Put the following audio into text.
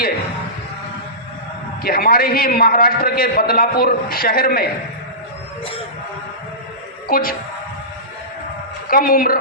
कि हमारे ही महाराष्ट्र के बदलापुर शहर में कुछ कम उम्र